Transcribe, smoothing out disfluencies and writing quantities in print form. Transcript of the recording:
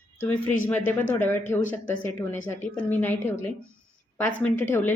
तुम्ही फ्रीजमध्ये पण थोडा वेळ ठेवू शकता सेट होण्यासाठी, पण मी नाही ठेवले, 5 मिनटं ठेवले.